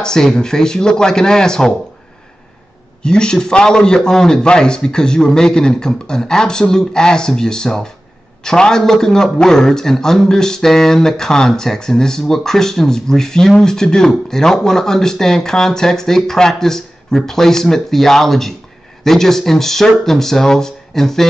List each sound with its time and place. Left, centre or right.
0.0 s a man's voice: centre
3.0 s a man's voice: centre